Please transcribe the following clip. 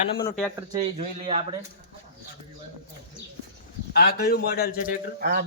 આ નંબરનું ટ્રેક્ટર છે એ જોઈ લઈએ આપણે. આ કયું મોડેલ છે ટ્રેક્ટર? આ.